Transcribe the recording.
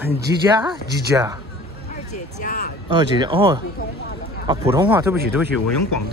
几家？几家？二姐家。二姐家哦。普通话的。啊，普通话，对不起，对不起，我用广东。